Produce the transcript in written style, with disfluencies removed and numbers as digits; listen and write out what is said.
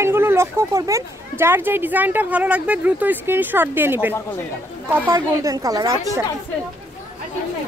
ডিজাইনগুলো লক্ষ্য করবেন, যার যে ডিজাইনটা ভালো লাগবে দ্রুত স্ক্রিনশট দিয়ে নেবেন। Copper golden colour, আচ্ছা।